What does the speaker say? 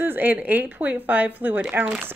This is an 8.5 fluid ounce